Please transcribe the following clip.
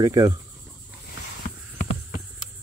Where'd it go?